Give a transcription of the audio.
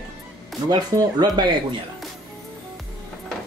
Nou pral fè yon lòt bagay kounye a la.